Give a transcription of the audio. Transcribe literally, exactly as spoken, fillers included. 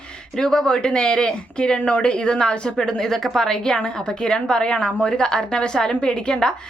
രൂപ പോയിട്ട് നേരെ കിരണിനോട് ഇതൊന്ന് ആവശ്യപ്പെടുന്നു, ഇതൊക്കെ പറയുകയാണ്. അപ്പൊ കിരൺ പറയാണ്, അമ്മ ഒരു കാരണവശാലും പേടിക്കണ്ട.